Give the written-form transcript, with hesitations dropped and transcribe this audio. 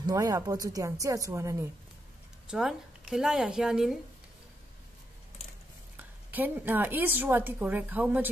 Hnuaiah pawh chutiang chiah chuan a ni. Chuan helaiah hianin is Ruati correct? How much?